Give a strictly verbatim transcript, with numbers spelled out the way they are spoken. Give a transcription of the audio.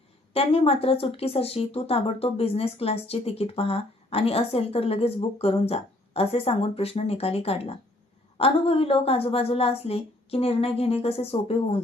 त्यांनी मात्र चुटकीसरशी तू ताबडतोब बिझनेस क्लासचे तिकीट पहा आणि असेल तर लगेच बुक करून जा असे सांगून प्रश्न निकाली काढला. अनुभवी लोक आजूबाजूला असले की निर्णय घेणे कसे सोपे होऊन.